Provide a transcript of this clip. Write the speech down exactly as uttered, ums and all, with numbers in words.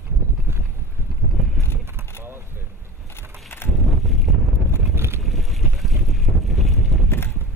Молодцы.